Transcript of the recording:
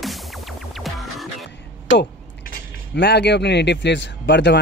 तो मैं आ गया अपने नेटिव प्लेस बर्धमान।